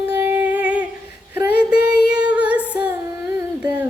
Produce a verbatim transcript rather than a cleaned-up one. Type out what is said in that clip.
ഹൃദയവസന്തം.